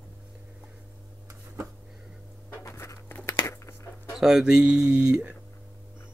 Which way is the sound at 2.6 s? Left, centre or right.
Left.